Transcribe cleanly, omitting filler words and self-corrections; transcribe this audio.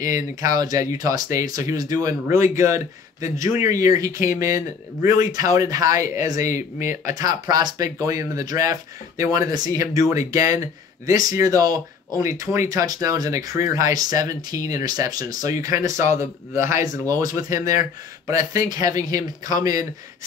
in college at Utah State, so he was doing really good. Then junior year, he came in really touted high as a top prospect going into the draft. They wanted to see him do it again. This year, though, only 20 touchdowns and a career-high 17 interceptions. So you kind of saw the highs and lows with him there. But I think having him come in,